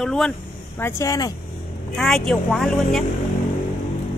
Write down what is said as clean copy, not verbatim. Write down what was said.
Luôn. Và xe này, hai chìa khóa luôn nhé.